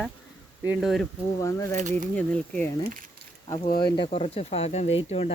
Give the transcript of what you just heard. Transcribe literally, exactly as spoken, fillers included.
വീണ്ടും ഒരു പൂ വന്ന് ഇതാ വിരിഞ്ഞ് നിൽക്കുകയാണ്. അപ്പോൾ അതിന്റെ കുറച്ച് ഭാഗം വെയിറ്റ് കൊണ്ട്.